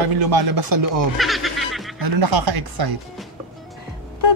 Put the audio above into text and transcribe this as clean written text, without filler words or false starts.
Lumalabas sa loob. Lalo nakaka-excite.